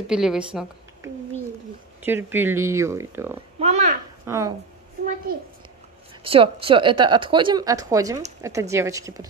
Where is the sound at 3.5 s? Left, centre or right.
Right.